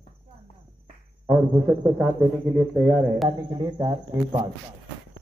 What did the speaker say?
और भूषण को साथ देने के लिए तैयार है, आने के लिए तैयार गेंदबाज।